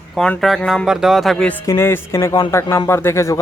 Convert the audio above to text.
Contact number দেওয়া থাকবে স্ক্রিনে, স্ক্রিনে কন্ট্যাক্ট নাম্বার দেখে।